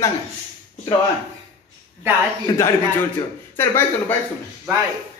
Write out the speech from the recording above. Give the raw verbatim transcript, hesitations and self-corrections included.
இந்தாங்க குத்துறவா? தாடி தாடி பிடிச்சி வச்சு. சரி, பாய் சொல்லு, பாய் சொல்லு. பாய்.